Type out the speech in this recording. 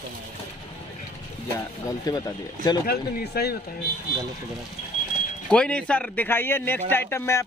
या गलती बता दिए, चलो गलत नहीं, सही बताया। गलत गलत कोई नहीं सर, दिखाइए नेक्स्ट आइटम में।